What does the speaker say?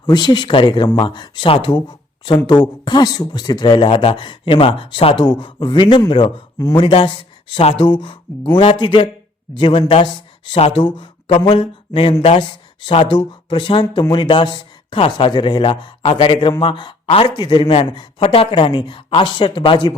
વિશેષ કાર્યક્રમમાં સાધુ સંતો ખાસ ઉપસ્થિત રહેલા હતા. એમાં સાધુ વિનમ્ર મુનિદાસ, સાધુ ગુણાતીત જીવનદાસ, સાધુ કમલ નયનદાસ, સાધુ પ્રશાંત મુનિદાસ ખાસ હાજર રહેલા. આ કાર્યક્રમમાં આરતી દરમિયાન ફટાકડાની આશતબાજી.